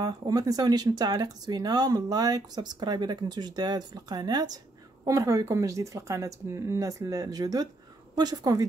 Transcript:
وما تنسونيش من التعاليق الزوينة ومن like و subscribe الا كنتو جداد في القناة، ومرحبا بكم من جديد في القناة الناس الجدد، ونشوفكم.